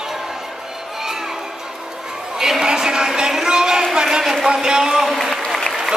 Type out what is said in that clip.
Impresionante, Rubén Fernández Patio.